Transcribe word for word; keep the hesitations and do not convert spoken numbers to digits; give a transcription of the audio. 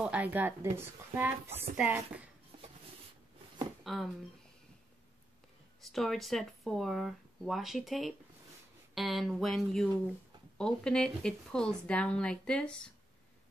I got this Craft Stack um, storage set for washi tape, and when you open it, it pulls down like this.